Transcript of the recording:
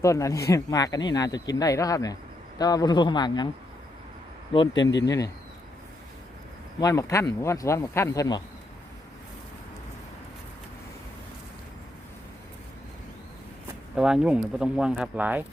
ต้นอันนี้ หมากอันนี้น่าจะกินได้แล้วครับเนี่ย แต่ว่าบ่รู้ว่าหมากหยัง หล่นเต็มดินอยู่นี่ วันหมากทัน วันสวนหมากทันเพิ่นบ่ แต่ว่ายุงนี่บ่ต้องห่วงครับ หลาย